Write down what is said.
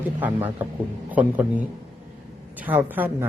ที่ผ่านมากับคุณ คนคนนี้ ชาวธาตุน้